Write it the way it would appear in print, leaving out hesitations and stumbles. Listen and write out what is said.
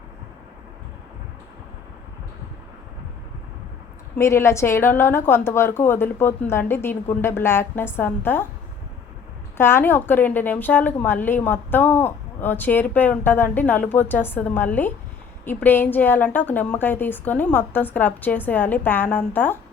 మీరు ఇలా చేయడంలోనే కొంతవరకు వదిలిపోతుందండి దీనికి ఉండే బ్లాక్నెస్ అంతా. కానీ ఒక 2 నిమిషాలకు మళ్ళీ మొత్తం చేరిపోయి ఉంటుందండి, నలుపు వచ్చేస్తుంది మళ్ళీ. ఇప్పుడు ఏం చేయాలంటే ఒక నిమ్మకాయ తీసుకొని మొత్తం స్క్రబ్ చేసేయాలి ప్యాన్ అంతా.